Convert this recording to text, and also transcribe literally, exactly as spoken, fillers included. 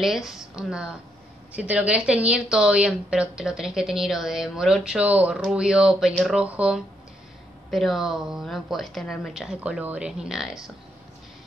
Onda, si te lo querés teñir, todo bien, pero te lo tenés que teñir o de morocho, o rubio, o pelirrojo. Pero no puedes tener mechas de colores ni nada de eso.